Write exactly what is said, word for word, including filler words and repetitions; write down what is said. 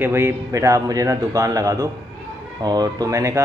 कि भाई बेटा आप मुझे ना दुकान लगा दो। और तो मैंने कहा।